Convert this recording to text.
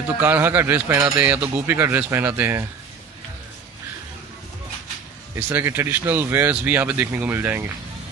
तो कान्हा का ड्रेस पहनाते हैं या तो गोपी का ड्रेस पहनाते हैं। इस तरह के ट्रेडिशनल वेयर्स भी यहाँ पे देखने को मिल जाएंगे।